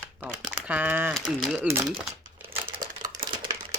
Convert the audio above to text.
ตอบค่ะอืออือ